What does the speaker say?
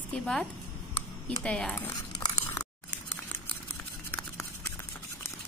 इसके बाद ये तैयार है।